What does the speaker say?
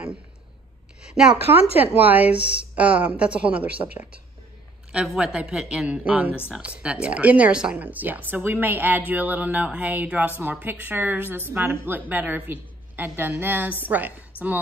Now, content-wise, that's a whole nother subject. Of what they put in on the notes. That's correct. In their assignments. Yeah. So we may add you a little note. Hey, draw some more pictures. This might have looked better if you had done this. Right. Some little